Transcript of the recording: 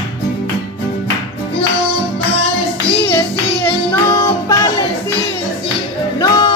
No pare, sigue, sigue, no pare, sigue, sigue, no.